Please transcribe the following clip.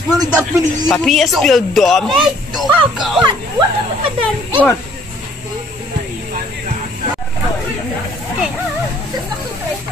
Wil ik dat willen hier? Papi, je speelt dom. Wat? Wat heb ik gedaan? Wat? Oké.